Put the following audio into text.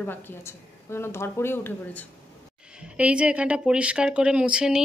বাকি আছে, ওই জন্য ধরপড়িয়ে উঠে পড়েছি। এই যে এখানটা পরিষ্কার করে মুছে নিই।